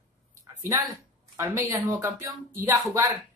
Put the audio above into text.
Al final, Palmeiras, nuevo campeón, irá a jugar.